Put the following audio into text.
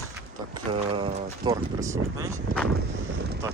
Так, торг присутній. Так,